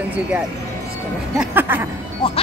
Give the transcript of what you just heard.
You get. Just kidding.